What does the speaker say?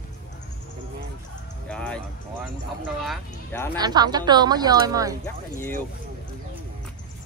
Rồi, còn anh Phong đâu á? Dạ, anh Phong chắc trưa mới vô em ơi. Rất là nhiều.